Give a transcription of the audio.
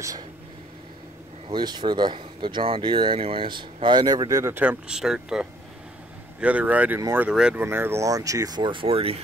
At least for the John Deere anyways. I never did attempt to start the other riding mower, the red one there, the Loncci 440.